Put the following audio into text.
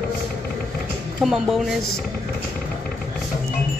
Come on, bonus.